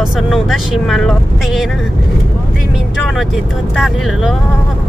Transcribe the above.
Snow ta chỉ mà lọt tê nữa thì mình cho nó chỉ thua ta đi lỡ lo.